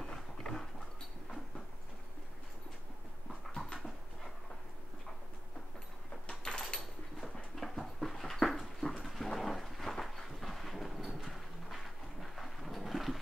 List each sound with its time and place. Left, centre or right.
0.0 s dog: centre
3.5 s dog: centre
6.2 s door: centre
7.5 s dog: centre